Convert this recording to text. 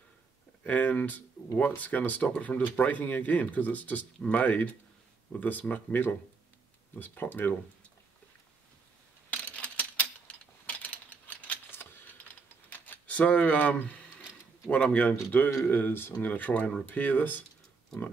And what's going to stop it from just breaking again? Because it's just made with this muck metal, this pot metal. So what I'm going to do is I'm going to try and repair this. I'm not